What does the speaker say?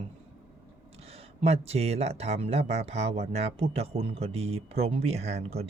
มัชเชรธรรม และมาภาวนาพุทธคุณก็ดี พรหมวิหารก็